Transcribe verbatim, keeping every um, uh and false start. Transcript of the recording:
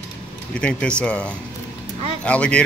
You think this uh, alligator?